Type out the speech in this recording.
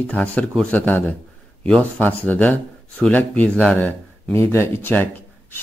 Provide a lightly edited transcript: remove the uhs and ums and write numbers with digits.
Ta'sir ko'rsatadi. Yoz faslida so'lak bezlari, me'da-ichak.